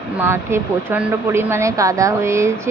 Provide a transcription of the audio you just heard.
মাঠে প্রচন্ড পরিমাণে কাদা হয়েছে।